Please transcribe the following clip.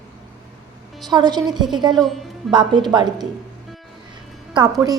সরোজিনী থেকে গেল বাপের বাড়িতে। কাপড়ে।